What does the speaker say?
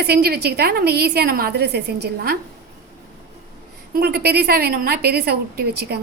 செஞ்சு வச்சுக்கிட்டா நம்ம ஈஸியாக நம்ம அதிரசம் செஞ்சிடலாம். உங்களுக்கு பெருசாக வேணும்னா பெருசாக உருட்டி வச்சுக்கோங்க.